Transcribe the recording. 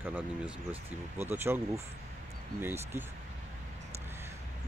Nad nim jest w kwestii wodociągów miejskich.